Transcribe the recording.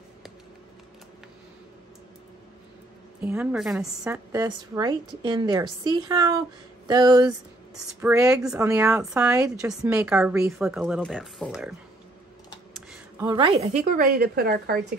And we're gonna set this right in there. See how those sprigs on the outside just make our wreath look a little bit fuller. All right, I think we're ready to put our card together.